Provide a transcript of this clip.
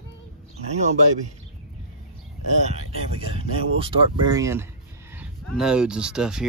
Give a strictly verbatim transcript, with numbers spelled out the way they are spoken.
Hang on, baby. All right, there we go. Now we'll start burying nodes and stuff here.